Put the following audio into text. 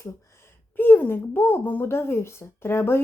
Півник бобом удавився, треба.